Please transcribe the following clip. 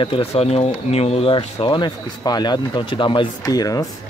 Miniatura só em um lugar só, né? Fica espalhado, então te dá mais esperança.